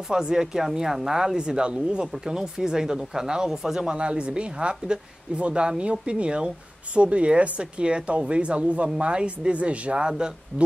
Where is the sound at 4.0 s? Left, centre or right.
Right.